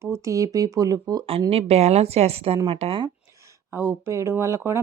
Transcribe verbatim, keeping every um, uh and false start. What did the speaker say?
తీపి, పులుపు అన్నీ బ్యాలెన్స్ చేస్తుంది అనమాట. ఆ ఉప్పు వేయడం వల్ల కూడా.